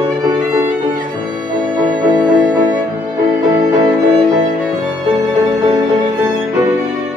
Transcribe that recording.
(no speech)